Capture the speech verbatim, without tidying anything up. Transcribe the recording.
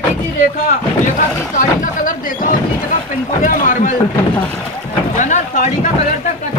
की रेखा, रेखा की साड़ी का कलर देखा, उसकी जगह पिंक हो गया मार्बल। है ना, साड़ी का कलर था।